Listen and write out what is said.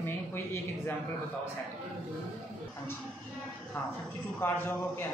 में कोई एक एग्जांपल बताओ सेट की। हाँ जी, हाँ, 52 कार्ड जो है वो क्या?